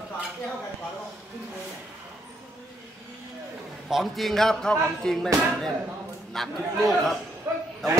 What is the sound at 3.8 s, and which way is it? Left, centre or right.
A man's voice, centre.